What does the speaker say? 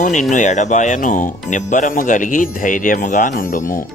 నిన్ను ఎడబాయను, నిబ్బరము కలిగి ధైర్యముగా నుండుము.